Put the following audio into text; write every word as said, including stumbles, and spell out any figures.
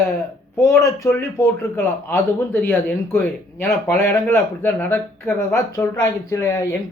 போட சொல்லி போட்டிருக்கலாம், அதுவும் தெரியாது என்கொயரி. ஏன்னா பல இடங்கள் அப்படி தான் நடக்கிறதா சொல்கிறாங்க சில என்.